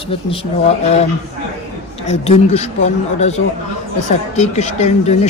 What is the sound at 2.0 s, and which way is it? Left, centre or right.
Speech, centre.